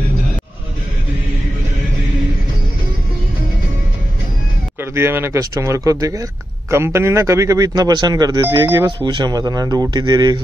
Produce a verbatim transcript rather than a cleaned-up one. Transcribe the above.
कर दिया मैंने कस्टमर को। देखा यार कंपनी ना कभी कभी इतना परेशान कर देती है कि बस पूछो मत ना, ड्यूटी दे रही है।